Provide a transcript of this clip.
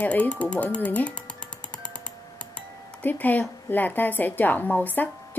Theo ý của mỗi người nhé. Tiếp theo là ta sẽ chọn màu sắc.